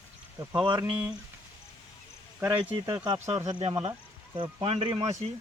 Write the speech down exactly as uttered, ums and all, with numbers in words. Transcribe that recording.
तर फवारणी करायची तर कापसावर सध्या मला तर पांढरी माशी.